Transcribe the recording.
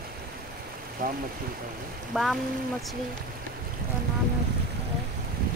Balm मछली लिखा हुआ है। बाम मछली का नाम है।